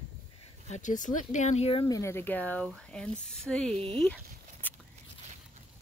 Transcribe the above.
I just looked down here a minute ago and see.